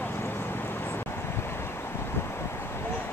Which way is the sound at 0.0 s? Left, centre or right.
Left.